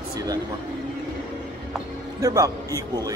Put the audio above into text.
See that anymore. They're about equally.